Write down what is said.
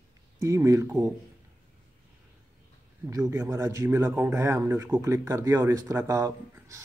Email को, जो कि हमारा जीमेल अकाउंट है, हमने उसको क्लिक कर दिया और इस तरह का।